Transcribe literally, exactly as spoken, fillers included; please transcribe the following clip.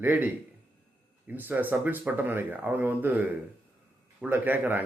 Lady இன்ஸ்ட sub இன்ஸ்பெக்டர்னு நினைக்கிறேன், அவங்க வந்து உள்ளே கேட்குறாங்க.